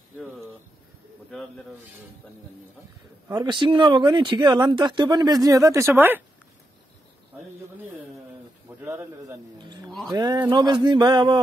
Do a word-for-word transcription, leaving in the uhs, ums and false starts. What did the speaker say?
यो भोटेडा लिएर जाने भन्ने हो। अर्को सिङ नभएको नि ठिकै होला नि त, त्यो पनि बेच्ने हो त त्यसो भए? होइन, यो पनि भोटेडा लिएर जाने। ए नबेच्ने भए अब।